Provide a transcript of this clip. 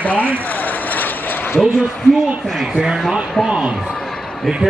By. Those are fuel tanks. They are not bombs. They carry